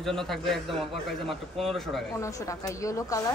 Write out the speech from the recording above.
জন্য থাকবে একদম অফার প্রাইসে মাত্র 1500 টাকা। 1500 টাকা, ইয়েলো কালার।